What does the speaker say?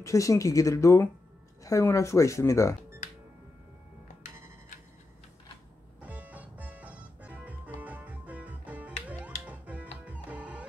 최신 기기들도 사용을 할 수가 있습니다.